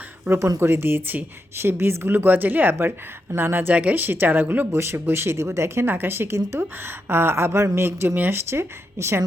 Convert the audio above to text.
রোপণ করে দিয়েছি। সেই বীজগুলো গজালে আবার নানা জায়গায় সেই চারাগুলো বসিয়ে দিব। দেখেন আকাশে কিন্তু আবার মেঘ জমে আসছে। ঈশান।